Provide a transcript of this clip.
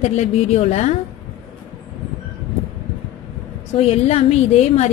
தெரியல வீடியோவில். ஸோ எல்லாமே இதே மாதிரி.